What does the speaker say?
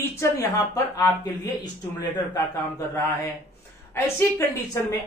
Teacher यहां पर आपके लिए स्टिमुलेटर का काम कर रहा है। ऐसी कंडीशन में